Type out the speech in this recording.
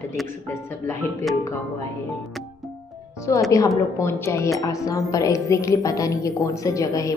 तो देख सकते हैं सब लाइन पे रुका हुआ है। सो अभी हम लोग पहुंचा है आसाम पर, एग्जैक्टली पता नहीं ये कौन सा जगह है।